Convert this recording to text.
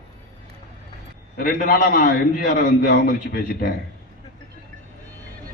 2 நாளா நான் எம்ஜிஆரை வந்து அவமதிச்சு பேசிட்டேன்.